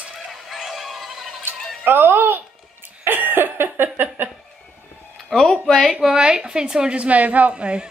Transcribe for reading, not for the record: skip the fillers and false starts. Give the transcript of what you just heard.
Oh! Oh, wait, wait, wait. I think someone just may have helped me.